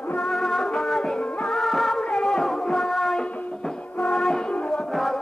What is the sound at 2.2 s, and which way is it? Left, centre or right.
Music, centre.